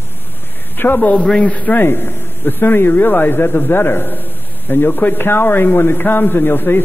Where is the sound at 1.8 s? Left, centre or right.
Left.